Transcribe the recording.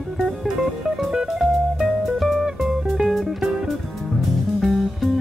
(no speech)